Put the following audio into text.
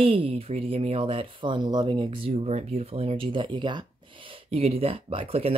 Need for you to give me all that fun, loving, exuberant, beautiful energy that you got. You can do that by clicking